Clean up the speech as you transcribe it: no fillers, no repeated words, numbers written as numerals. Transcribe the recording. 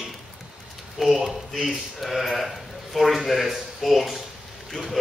For these Forest Nenets forms.